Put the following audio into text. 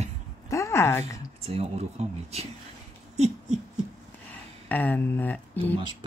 Tak. Chcę ją uruchomić. N, I, Tu masz.